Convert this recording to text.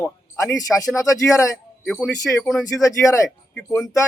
आणि शासनाचा GR आहे, 1979चा GR आहे की कोणता.